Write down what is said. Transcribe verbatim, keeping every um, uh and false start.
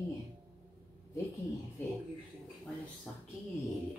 Quem é? Vê quem é, vê. Olha só, quem é ele?